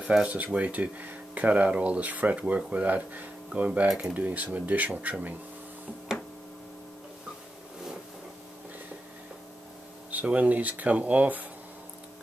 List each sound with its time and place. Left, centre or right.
0.0 s speech: centre
10.1 s speech: right